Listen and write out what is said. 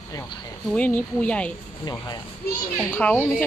อันนี้ของใครอ่ะ อุ้ยอันนี้ภูใหญ่ อันนี้ของใครอ่ะ ของเขาไม่ใช่